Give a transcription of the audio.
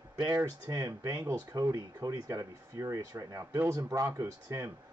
Bears, Tim. Bengals, Cody. Cody's got to be furious right now. Bills and Broncos, Tim.